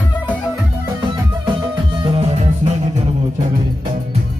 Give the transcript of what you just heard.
Strana Nesrin gidiyor bu çeviri.